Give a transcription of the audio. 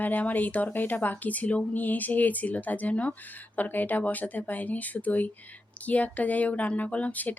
এবারে আমার এই তরকারিটা বাকি ছিল, উনি এসে গেছিলো, তার জন্য তরকারিটা বসাতে পারিনি। শুধু ওই কী একটা যাই হোক রান্না করলাম সেটা।